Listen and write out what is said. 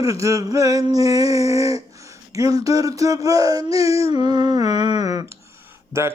Beni, güldürdü beni. Dert.